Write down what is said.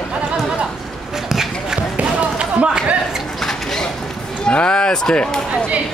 うまい。ナイスキー。